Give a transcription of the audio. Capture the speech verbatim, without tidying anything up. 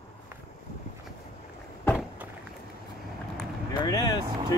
Here it is.